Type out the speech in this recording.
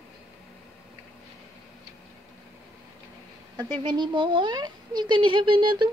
Are there any more? You gonna have another